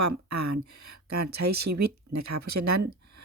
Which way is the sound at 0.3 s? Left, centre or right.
Right.